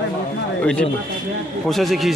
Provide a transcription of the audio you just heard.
85 KG.